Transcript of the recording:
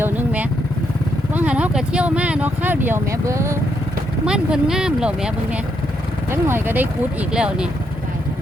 ยวหนึงแหม ว่าหันเฮาก็เที่ยวมาเนาะข้าวเดียวแหมเบ้อ มันเพิ่นงามแล้วแหมเบิ่งแหน่ จักหน่อยก็ได้ขุดอีกแล้วนี่